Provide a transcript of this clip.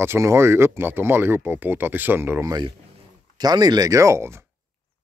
Alltså nu har jag ju öppnat dem allihopa och potat i sönder dem med. Kan ni lägga av?